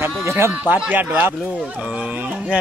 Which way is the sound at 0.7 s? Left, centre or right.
Centre.